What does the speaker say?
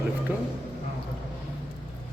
Lift.